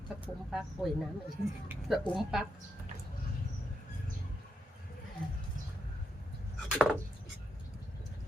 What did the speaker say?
ชะอมฟัก โอ้ย น้ำ ชะอมฟัก